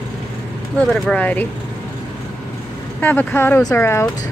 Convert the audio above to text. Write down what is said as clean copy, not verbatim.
A little bit of variety. Avocados are out.